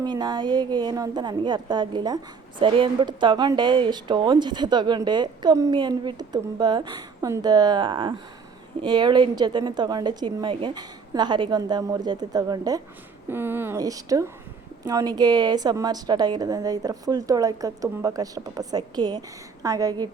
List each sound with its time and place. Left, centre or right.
0.0 s a woman's voice: centre